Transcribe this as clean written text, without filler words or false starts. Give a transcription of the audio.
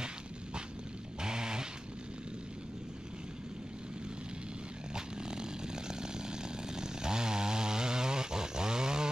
(no speech)